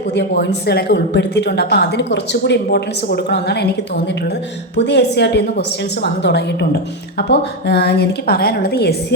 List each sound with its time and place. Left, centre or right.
0.2 s speech: left
4.9 s a woman's voice: left